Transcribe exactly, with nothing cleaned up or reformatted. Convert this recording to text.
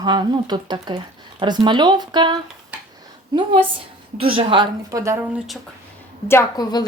Ну, тут таке розмальовка. Ну ось, дуже гарний подаруночок. Дякую велике.